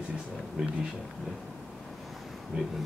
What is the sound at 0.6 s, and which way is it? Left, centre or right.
Speech, centre.